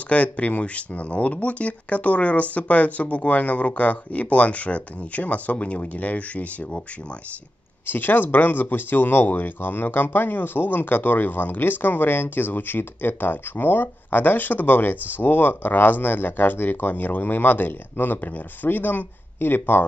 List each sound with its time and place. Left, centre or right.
0.1 s speech: left
7.8 s speech: left